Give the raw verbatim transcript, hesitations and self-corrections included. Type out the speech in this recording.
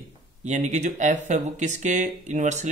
यानी कि जो एफ है वो किसके इन्वर्सली।